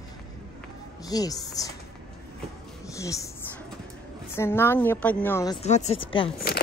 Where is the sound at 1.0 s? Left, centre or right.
Centre.